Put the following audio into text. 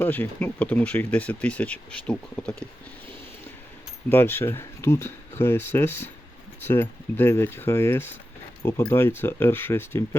Ну, тому що їх 10 тисяч штук отаких. Дальше тут ХСС, це 9 ХС, попадається R6М5.